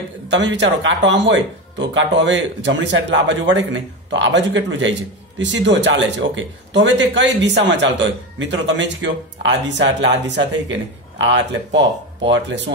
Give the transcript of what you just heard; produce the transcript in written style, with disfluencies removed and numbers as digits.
તમે વિચારો, કાંટો આમ હોય તો કાંટો હવે જમણી સાઈડ એટલે આ બાજુ વળે કે નહીં? તો આ બાજુ કેટલું જાય છે? તો એ સીધો ચાલે છે. ઓકે, તો હવે તે કઈ દિશામાં ચાલતો હોય? મિત્રો, તમે જ કહો, આ દિશા એટલે આ દિશા થઈ કે નહીં? આ એટલે પ, પ એટલે શું?